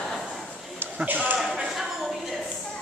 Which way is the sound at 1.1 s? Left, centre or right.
Right.